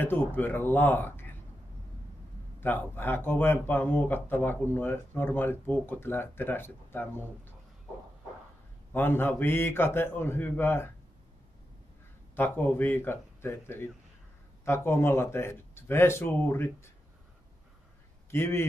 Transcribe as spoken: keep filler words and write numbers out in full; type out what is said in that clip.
Etupyörän laakeri. Tää on vähän kovempaa muokattavaa kuin nuo normaalit puukkoteräkset tai muut. Vanha viikate on hyvä. Takoviikatteet eli takomalla tehdyt vesurit. Kivi.